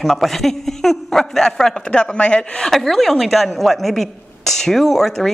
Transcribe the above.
Come up with anything of that right off the top of my head. I've really only done, what, maybe 2 or 3